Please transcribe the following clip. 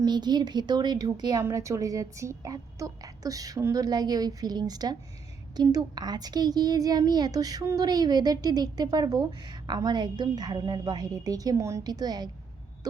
মেঘের ভেতরে ঢুকে আমরা চলে যাচ্ছি। এত এত সুন্দর লাগে ওই ফিলিংসটা। কিন্তু আজকে গিয়ে যে আমি এত সুন্দর এই ওয়েদারটি দেখতে পারবো, আমার একদম ধারণার বাইরে। দেখে মনটি তো একদম।